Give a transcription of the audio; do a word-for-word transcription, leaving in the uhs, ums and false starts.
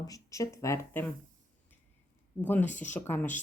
Четвертим. В бонусі шукаємо.